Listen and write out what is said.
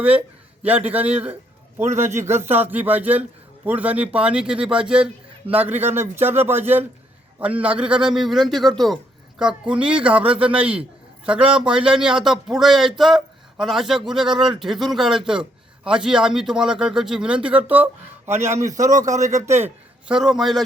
या ठिकाणी पोलिसांची गस्त असली पाहिजे, पोलिसांनी पाहणी केली पाहिजे, नागरिकांना विचारलं पाहिजे. आणि नागरिकांना मी विनंती करतो का कुणीही घाबरायचं नाही, सगळ्या महिलांनी आता पुढे यायचं आणि अशा गुन्हेगारांना ठेचून काढायचं, अशी आम्ही तुम्हाला कळकळीची विनंती करतो. आणि आम्ही सर्व कार्यकर्ते, सर्व महिला.